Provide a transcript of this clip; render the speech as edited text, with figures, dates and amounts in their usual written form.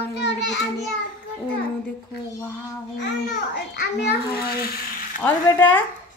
Oh no, देखो, वाह। और बेटा।